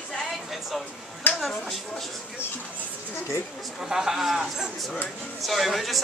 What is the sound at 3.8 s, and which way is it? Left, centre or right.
Speech, centre.